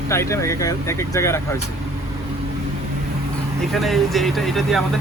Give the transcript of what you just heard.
Item এক এক জায়গায় রাখা হয়েছে। এখানে এই যে এটা দিয়ে আমাদের।